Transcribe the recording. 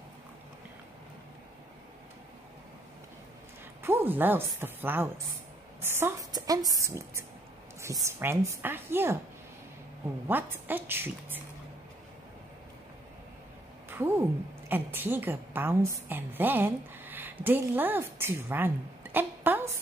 Pooh loves the flowers, soft and sweet. His friends are here. What a treat! Pooh and Tigger bounce and then they love to run and bounce.